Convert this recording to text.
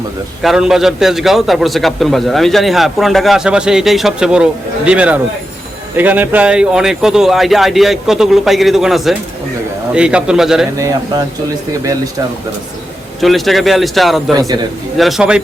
কারণ বাজার, তেজগাঁও, তারপর হচ্ছে কাপ্তান বাজার। আমি জানি হ্যাঁ, পুরান ঢাকা আশেপাশে এটাই সবচেয়ে বড় ডিমের আড়ত। এখানে প্রায় অনেক, কত আইডিয়া কতগুলো পাইকারি দোকান আছে এই কাপ্তান বাজারে? এখানে আপনার 40 থেকে 42টা আড়তদার আছে। 40 টাকা 42টা আড়তদার আছে, যারা সবাই।